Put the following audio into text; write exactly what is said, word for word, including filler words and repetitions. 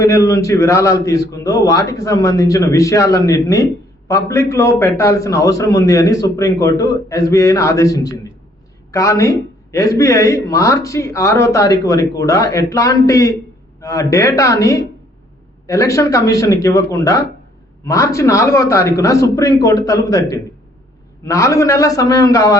నెలల నుంచి విరాళాలు తీసుకుందో వాటికి సంబంధించిన విషయాలన్నింటినీ పబ్లిక్లో పెట్టాల్సిన అవసరం ఉంది అని సుప్రీంకోర్టు ఎస్బీఐని ఆదేశించింది. కానీ ఎస్బీఐ మార్చి ఆరో తారీఖు వరకు కూడా ఎట్లాంటి డేటాని ఎలక్షన్ కమిషన్కి ఇవ్వకుండా మార్చి నాలుగో తారీఖున సుప్రీంకోర్టు తలుపు తట్టింది. నాలుగు నెలల సమయం కావాలి.